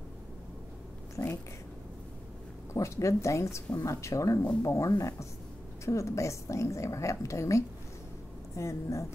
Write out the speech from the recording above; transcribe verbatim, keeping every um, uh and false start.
I think, of course, good things when my children were born. That was two of the best things ever happened to me. And uh,